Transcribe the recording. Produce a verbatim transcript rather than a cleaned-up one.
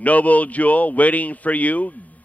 Noble Jewel, Waiting for You.